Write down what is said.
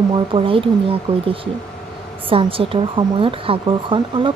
ৰুমৰ পৰাই ধুনীয়াকৈ দেখি। ছানছেটৰ সময়ত সাগৰখন অলপ।